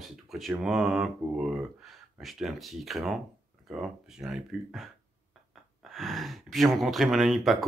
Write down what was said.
C'est tout près de chez moi, hein, pour acheter un petit crémant, d'accord, parce que j'en ai plus. Et puis j'ai rencontré mon ami Paco.